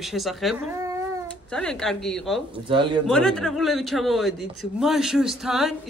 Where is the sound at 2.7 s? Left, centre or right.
Centre.